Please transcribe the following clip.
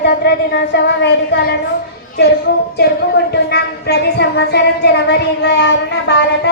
స్వతంత్ర దినోత్సవ వేడుకలను జరుపుకుంటున్నాం. ప్రతి సంవత్సరం జనవరి 26న భారత.